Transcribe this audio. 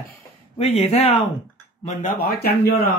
Quý vị thấy không? Mình đã bỏ chanh vô rồi.